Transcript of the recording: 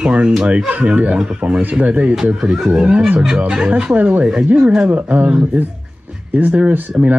Porn, like, you know, porn performers. They're pretty cool. That's their job, really. That's by the way, do you ever have a, is there a, I mean,